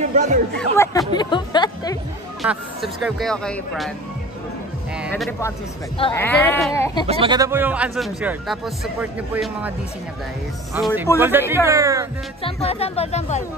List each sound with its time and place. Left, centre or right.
0.1 s speech: right
0.6 s speech: centre
2.4 s speech: centre
5.0 s speech: centre
5.9 s speech: centre
7.1 s speech: centre
10.7 s speech: centre
12.4 s speech: centre